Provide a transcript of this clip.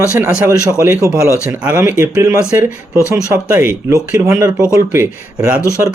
আছেন? আশা করি সকলেই খুব ভালো আছেন। আগামী এপ্রিল মাসের প্রথম সপ্তাহে লক্ষ্মীর ভাণ্ডার প্রকল্পে রাজ্য সরকার।